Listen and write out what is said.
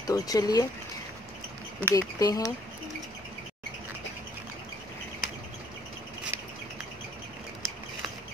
तो चलिए देखते हैं।